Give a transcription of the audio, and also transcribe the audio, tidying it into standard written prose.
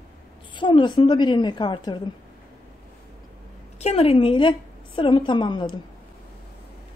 Sonrasında bir ilmek artırdım. Kenar ilmeği ile sıramı tamamladım.